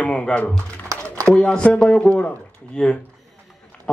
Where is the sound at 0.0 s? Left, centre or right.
Left.